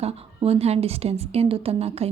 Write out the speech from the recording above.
One hand distance ಎಂದು ತನ್ನ ಕೈ.